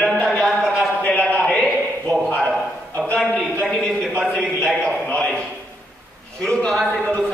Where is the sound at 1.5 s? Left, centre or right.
Centre.